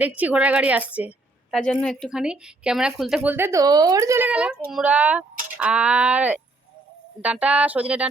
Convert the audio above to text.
দেখছি ঘোড়ার গাড়ি আসছে, তার জন্য একটুখানি ক্যামেরা খুলতে খুলতে দৌড় চলে গেল। কুমড়া আর ডাঁটা, সজনে ডাঁটা।